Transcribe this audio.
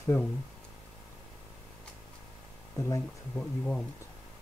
Film the length of what you want.